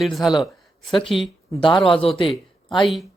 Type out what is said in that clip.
झालं. सखी दार वाजवते. आई.